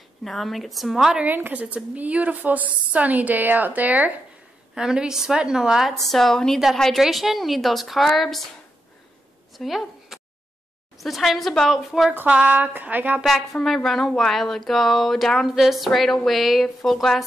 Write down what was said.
Now I'm gonna get some water in because it's a beautiful sunny day out there. I'm gonna be sweating a lot, so I need that hydration, need those carbs. So yeah. So the time's about 4 o'clock. I got back from my run a while ago, down to this right away, full glass.